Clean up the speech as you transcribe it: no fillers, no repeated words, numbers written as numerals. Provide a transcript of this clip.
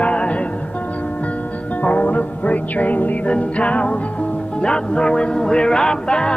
On a freight train leaving town, not knowing where I'm bound.